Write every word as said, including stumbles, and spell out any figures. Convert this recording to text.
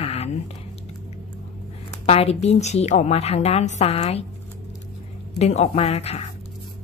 าน ปลายริบบิ้นชี้ออกมาทางด้านซ้าย ดึงออกมาค่ะ